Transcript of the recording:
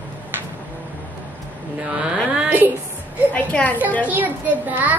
Nice. I can't. So cute, diba?